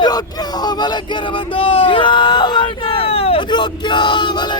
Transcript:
Malankara.